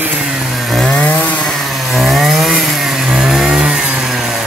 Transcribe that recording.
(no speech)